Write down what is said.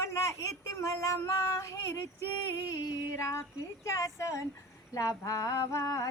येते मला माहेरची, राखीच्या सण ला भावा.